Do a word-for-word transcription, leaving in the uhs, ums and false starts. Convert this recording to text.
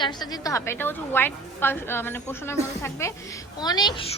চার্জটা দিতে হবে। এটা হচ্ছে হোয়াইট মানে পোষণের মধ্যে থাকবে, অনেক।